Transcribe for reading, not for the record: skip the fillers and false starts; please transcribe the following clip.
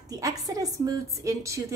The Exodus moves into the